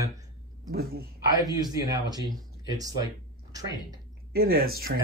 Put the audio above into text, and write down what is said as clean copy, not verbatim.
I've used the analogy, it's like training. It is training.